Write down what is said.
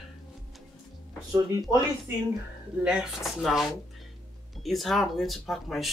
So the only thing left now is how I'm going to pack my